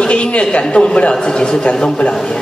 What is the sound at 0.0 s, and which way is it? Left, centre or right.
A man's voice, left.